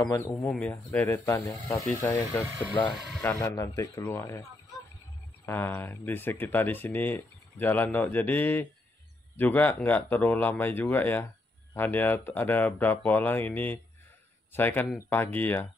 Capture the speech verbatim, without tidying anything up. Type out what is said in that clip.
Umum ya, deretan ya. Tapi saya yang ke sebelah kanan nanti keluar ya. Nah, di sekitar di sini jalan no. Jadi juga nggak terlalu ramai juga ya. Hanya ada berapa orang ini. Saya kan pagi ya.